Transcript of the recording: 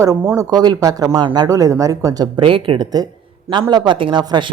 ஒரு 3 கோவில் பார்க்குறோமா, நடுவில் இது மாதிரி கொஞ்சம் பிரேக் எடுத்து நம்மளை பார்த்திங்கன்னா ஃப்ரெஷ்.